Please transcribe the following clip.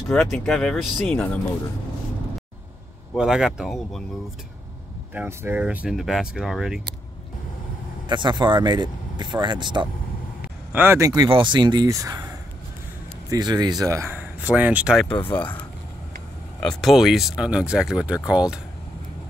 Screw I think I've ever seen on a motor. Well, I got the old one moved downstairs in the basket already. That's how far I made it before I had to stop. I think we've all seen these. These are these flange type of pulleys. I don't know exactly what they're called.